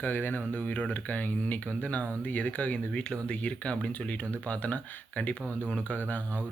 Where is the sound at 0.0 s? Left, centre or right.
Left.